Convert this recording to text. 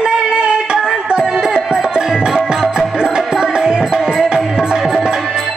தான் திறந்து வச்சு மாமா.